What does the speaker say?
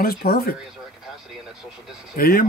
Is perfect. AM.